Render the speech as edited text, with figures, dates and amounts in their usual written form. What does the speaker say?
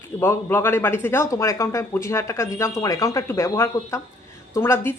ব্লগারের বাড়িতে যাও, তোমার অ্যাকাউন্টে আমি 25,000 টাকা দিলাম, তোমার অ্যাকাউন্টটা একটু ব্যবহার করতাম, তোমরা দিতে।